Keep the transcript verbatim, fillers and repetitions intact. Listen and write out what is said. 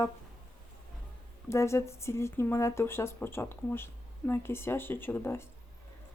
Де взяти ці літні монети вже спочатку? Може, на якийсь ящичок дасть.